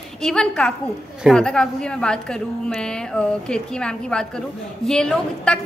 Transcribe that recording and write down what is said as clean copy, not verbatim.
Even काकू, राधा काकू की मैं बात करूँ, मैं केतकी मैम की बात करूँ, ये लोग तक।